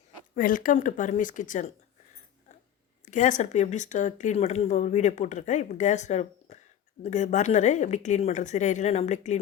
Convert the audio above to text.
Welcome to Paramee's kitchen. Gas அடுப்பு எப்படி clean பண்ணுறதுன்னு ஒரு வீடியோ போட்டிருக்கேன். இப்போ கேஸ் பர்னரை எப்படி க்ளீன் பண்ணுறது, சரியாக இல்லை நம்மளே க்ளீன்.